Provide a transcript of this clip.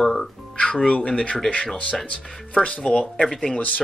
True in the traditional sense. First of all, everything was